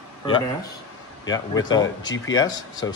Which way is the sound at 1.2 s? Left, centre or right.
Centre.